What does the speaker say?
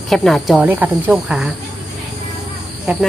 แคปหน้าจอเลยค่ะท่านผู้ชมค่ะ แคปหน้า